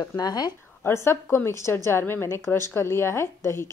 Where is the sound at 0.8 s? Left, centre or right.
Left.